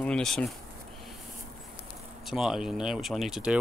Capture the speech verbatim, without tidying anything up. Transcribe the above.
I mean, there's some tomatoes in there which I need to deal